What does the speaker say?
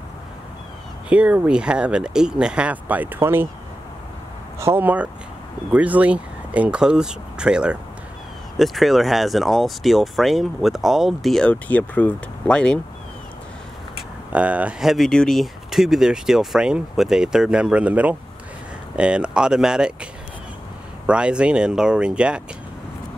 Here we have an 8.5 by 20 Haulmark Grizzly enclosed trailer. This trailer has an all-steel frame with all DOT approved lighting, a heavy-duty tubular steel frame with a third member in the middle, an automatic rising and lowering jack.